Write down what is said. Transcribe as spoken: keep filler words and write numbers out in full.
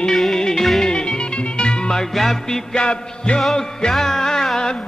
Μ' αγάπη κάποιο χάδι.